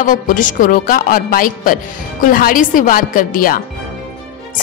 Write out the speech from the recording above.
व पुरुष को रोका और बाइक पर कुल्हाड़ी से वार कर दिया।